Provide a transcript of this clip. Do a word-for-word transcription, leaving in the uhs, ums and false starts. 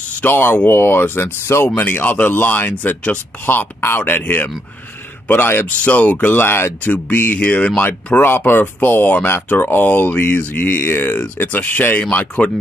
Star Wars, and so many other lines that just pop out at him. But I am so glad to be here in my proper form after all these years. It's a shame I couldn't